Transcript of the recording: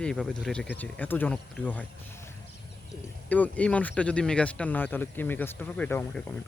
এইভাবে ধরে রেখেছে, এত জনপ্রিয় হয়। এবং এই মানুষটা যদি মেগাস্টার না হয় তাহলে কে মেগাস্টার হবে, এটাও আমাকে কমেন্ট।